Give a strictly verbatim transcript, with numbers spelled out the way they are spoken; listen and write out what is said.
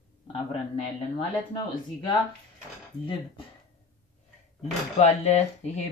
አብረን እናያለን ማለት ነው። እዚህ ጋር ልብ ልብ አለ። ይሄ።